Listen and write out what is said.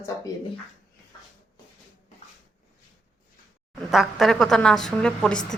চাপিয়ে দিই। ডাক্তারের কথা না শুনলে পরিস্থিতি।